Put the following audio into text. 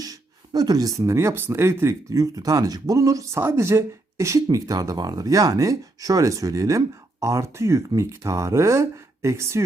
Nötr cisimlerin yapısında elektrik yüklü tanecik bulunur. Sadece eşit miktarda vardır. Yani şöyle söyleyelim. Artı yük miktarı eksi